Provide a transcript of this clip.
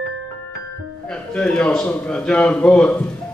I got to tell y'all something about John Bullock.